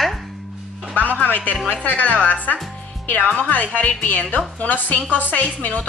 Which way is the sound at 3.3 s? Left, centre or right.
Left.